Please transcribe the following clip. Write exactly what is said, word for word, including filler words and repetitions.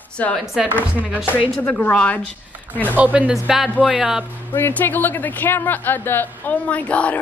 So instead, we're just gonna go straight into the garage. We're gonna open this bad boy up. We're gonna take a look at the camera, uh, the, oh my God,